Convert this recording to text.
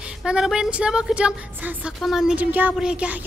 Ben arabanın içine bakacağım. Sen saklan anneciğim, gel buraya, gel.